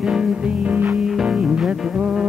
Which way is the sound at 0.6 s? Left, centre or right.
Right.